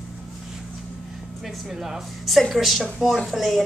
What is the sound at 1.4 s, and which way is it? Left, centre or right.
A woman's voice, centre.